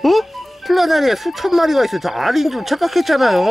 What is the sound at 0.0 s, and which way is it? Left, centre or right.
Speech, centre.